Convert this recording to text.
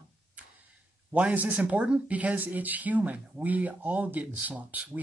Why is this important? Because it's human. We all get in slumps. We